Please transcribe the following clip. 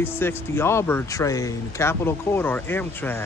60 Auburn train, Capitol Corridor, Amtrak.